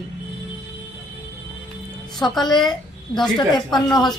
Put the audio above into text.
সকালে 10টা 53।